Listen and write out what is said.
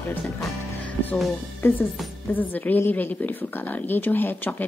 In fact, so this is really really beautiful color. ये जो है chocolate.